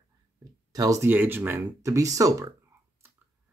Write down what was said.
It tells the aged men to be sober.